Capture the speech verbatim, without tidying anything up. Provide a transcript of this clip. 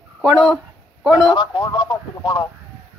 कोणू कोणू? कोण रावपाक कितें पडा.